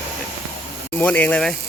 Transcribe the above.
ม้วนเองเลยไหม